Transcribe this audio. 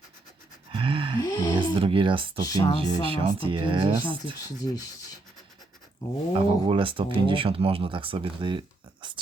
Jest drugi raz Szansa na 150, jest. 150 i 30. A w ogóle 150 można tak sobie tutaj.